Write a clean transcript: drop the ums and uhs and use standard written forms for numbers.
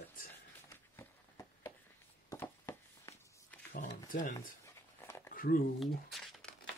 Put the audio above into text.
Content crew.